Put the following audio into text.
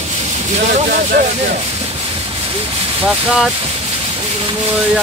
فقط.